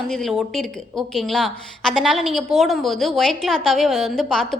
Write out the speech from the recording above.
வந்து இதில் ஒட்டியிருக்கு. ஓகேங்களா? அதனால் நீங்கள் போடும்போது ஒயிட் கிளாத்தாகவே வந்து பார்த்து.